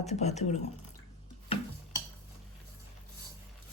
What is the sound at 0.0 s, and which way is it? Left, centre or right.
Speech, centre.